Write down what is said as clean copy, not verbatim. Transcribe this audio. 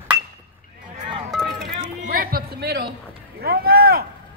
Rip up the middle.